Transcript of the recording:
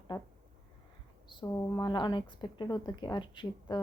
So मला unexpected होतं की अर्चित.